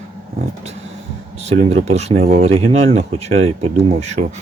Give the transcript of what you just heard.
От. Циліндропоршнева оригінальна, хоча і подумав, що